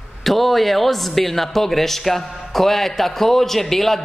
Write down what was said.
To je ozbiljna pogreška koja je također bila.